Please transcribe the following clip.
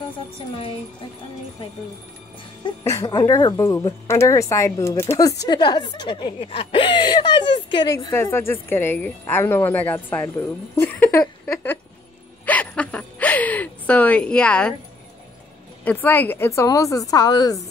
Goes up to my, like underneath my boob. Under her boob. Under her side boob. It goes to, I'm just kidding. I'm just kidding, sis. I'm just kidding. I'm the one that got side boob. So, yeah. It's like, it's almost as tall as